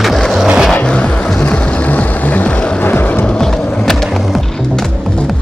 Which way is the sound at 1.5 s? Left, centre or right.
Left.